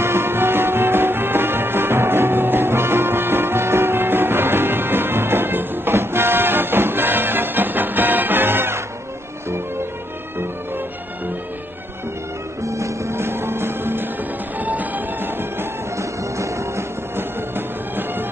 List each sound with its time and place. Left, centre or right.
0.0 s music: right
12.6 s music: right
14.6 s music: right
16.0 s music: right
17.1 s music: right